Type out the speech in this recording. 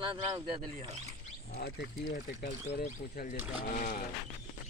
दे देलियै। अच्छा की होतै, कल तोरे पूछल जेतै। हाँ।